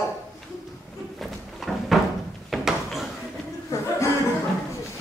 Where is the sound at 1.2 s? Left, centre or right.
Centre.